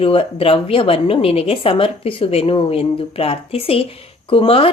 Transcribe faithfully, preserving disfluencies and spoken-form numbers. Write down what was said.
ದ್ರವ್ಯವನ್ನು ನಿನಗೆ ಸಮರ್ಪಿಸುವೆನು ಎಂದು ಪ್ರಾರ್ಥಿಸಿ ಕುಮಾರ.